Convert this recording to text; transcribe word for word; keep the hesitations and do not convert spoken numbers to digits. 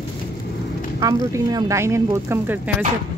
आम रूटीन में हम डाइन इन बहुत कम करते हैं वैसे।